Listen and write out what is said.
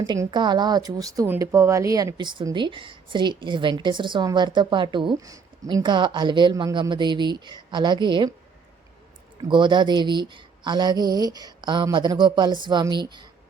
ఇంకా అలా చూస్తూ ఉండిపోవాలి అనిపిస్తుంది. శ్రీ వెంకటేశ్వర స్వామి వారితో పాటు ఇంకా అలివేలు మంగమ్మదేవి, అలాగే గోదాదేవి, అలాగే మదనగోపాల స్వామి.